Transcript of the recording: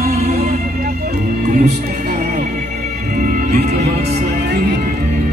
Kumusta ka? Di ka ba sa akin?